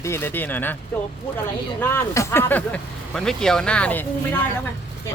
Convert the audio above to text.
Ready หน่อยนะ โจพูดอะไรให้ดูหน้าหนูสภาพหนูด้วย มันไม่เกี่ยวหน้านี่ กู้ไม่ได้แล้วไง